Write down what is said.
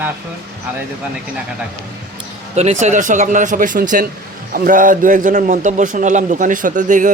আসুন আর এই দোকানে কেনাকাটা করুন। তো নিশ্চয়ই দর্শক আপনারা সবাই শুনছেন, আমরা দু একজনের মন্তব্য শোনালাম, দোকানের স্বত্বাধিকারী।